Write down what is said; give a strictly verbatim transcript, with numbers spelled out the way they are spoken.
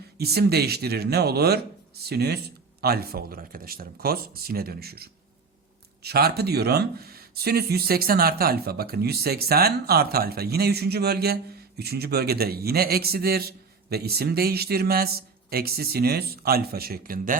İsim değiştirir, ne olur? Sinüs alfa olur arkadaşlarım. Kos sine dönüşür. Çarpı diyorum. Sinüs yüz seksen artı alfa. Bakın yüz seksen artı alfa. Yine üçüncü bölge. Üçüncü bölgede yine eksidir ve isim değiştirmez. Eksi sinüs alfa şeklinde.